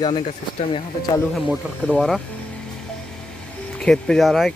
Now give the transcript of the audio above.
जाने का सिस्टम यहाँ से चालू है, मोटर के द्वारा खेत पे जा रहा है।